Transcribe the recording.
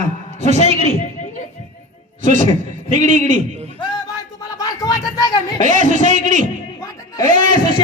सुशा इकडी, सुशा इकडी इकडी. ए, bye, तुम्हाला बारकं वाटत नाही का मी? ए सुशा इकडी, ए सुशा.